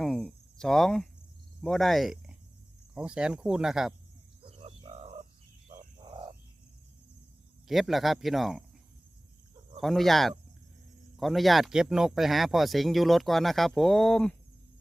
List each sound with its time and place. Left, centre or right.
0.0 s cricket: centre
1.6 s speech: centre
4.4 s bird: right
5.6 s wild animals: right
7.7 s speech: centre
9.8 s speech: centre